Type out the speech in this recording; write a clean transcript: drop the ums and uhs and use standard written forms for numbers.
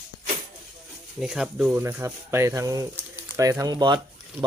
นี่ครับดูนะครับ ไปทั้งบอส